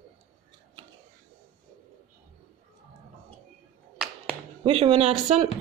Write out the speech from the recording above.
Wixii wanaagsan.